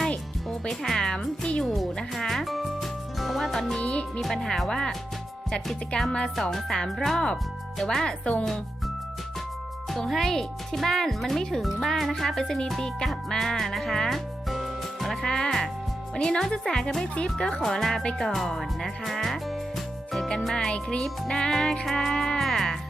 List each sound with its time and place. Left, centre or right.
0.8 s music: centre
1.6 s speech: centre
3.8 s speech: left
4.2 s speech: centre
6.1 s music: centre
6.3 s music: centre; by 8.4 s left
9.9 s speech: centre
16.1 s music: centre
18.5 s speech: centre
20.1 s music: centre